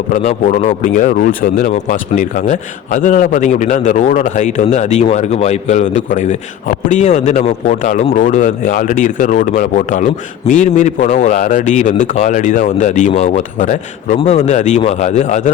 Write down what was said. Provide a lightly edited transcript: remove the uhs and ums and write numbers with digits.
அப்புறம் தான் போடணும் அப்படிங்கிற ரூல்ஸ் வந்து நம்ம பாஸ் பண்ணியிருக்காங்க. அதனால பார்த்திங்க அப்படின்னா அந்த ரோடோட ஹைட் வந்து அதிகமாக இருக்க வாய்ப்புகள் வந்து குறைவு. அப்படியே வந்து நம்ம போட்டாலும் ரோடு ஆல்ரெடி இருக்கிற ரோடு மேலே போட்டாலும் மீறி மீறி போனால் ஒரு அரை அடியிலேருந்து கால் அடி தான் வந்து அதிகமாகுமோ தவிர ரொம்ப வந்து அதிகமாகாது.